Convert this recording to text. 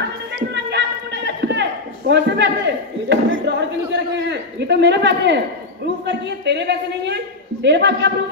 रंगे हाथों पकड़ा जा चुका है। कौन से पैसे? ये जो तुमने ड्रॉअर के नीचे रखे हैं। ये तो मेरे पैसे हैं। प्रूफ करके ये तेरे पैसे नहीं है। तेरे पास क्या प्रूफ?